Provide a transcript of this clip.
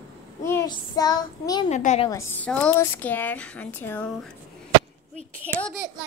Me and my brother was so scared until we killed it.